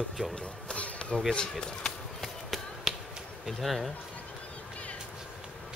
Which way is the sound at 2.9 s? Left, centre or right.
Centre.